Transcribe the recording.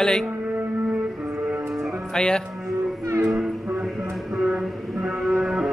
Lee. Hiya.